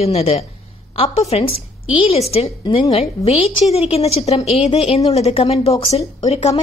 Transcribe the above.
ചെയ്യുന്നത്. അപ്പൊ ഫ്രണ്ട്സ്, ഈ ലിസ്റ്റിൽ നിങ്ങൾ വെയിറ്റ് ചെയ്തിരിക്കുന്ന ചിത്രം ഏത് എന്നുള്ളത് കമന്റ് ബോക്സിൽ ഒരു കമന്റ്.